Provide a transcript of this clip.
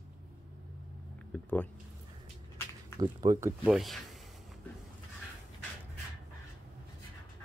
Good boy. Good boy, good boy.